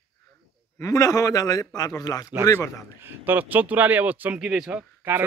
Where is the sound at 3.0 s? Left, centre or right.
Right.